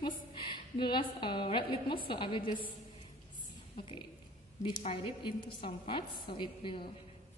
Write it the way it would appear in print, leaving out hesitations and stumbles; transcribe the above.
The last red litmus, so I will just, okay, divide it into some parts so it will.